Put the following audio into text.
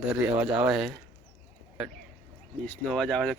અંદર અવાજ આવે છે, બીચનો અવાજ આવે છે.